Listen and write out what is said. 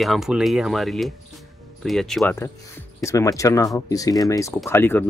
ये हार्मफुल नहीं है हमारे लिए, तो ये अच्छी बात है। इसमें मच्छर ना हो इसीलिए मैं इसको खाली कर दूँ।